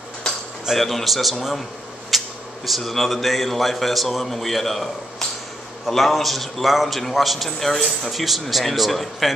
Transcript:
How y'all doing? It's SOM. This is another day in the life of SOM, and we at a lounge in Washington area of Houston, it's in the city.